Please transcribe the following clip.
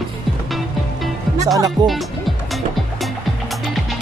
Sa anak ko.